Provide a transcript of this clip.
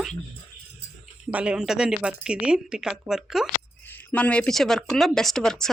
భలే ఉంటుందండి వర్క్ ఇది. పికాక్ వర్క్ మనం వేపించే వర్క్లో బెస్ట్ వర్క్స్.